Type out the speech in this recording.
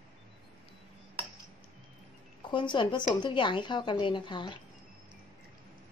คนส่วนผสมทุกอย่างให้เข้ากันเลยนะคะ